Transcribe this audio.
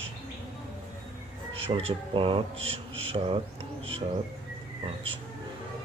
সমান হচ্ছে 5 7 7 5।